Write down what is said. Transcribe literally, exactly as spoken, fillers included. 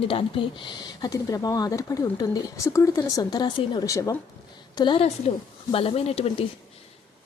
దానిపై అతని ప్రభావం ఆధారపడి ఉంటుంది. శుక్రుడు తన సొంత రాశి అయిన వృషభం, తులారాశిలో బలమైనటువంటి.